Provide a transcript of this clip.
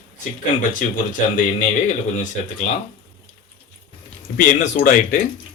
Chicken பச்சி பொரிச்ச அந்த எண்ணெயவே இதில் கொஞ்சம் சேர்த்துக்கலாம். இப்போ எண்ணெய் சூடாயிட்டு.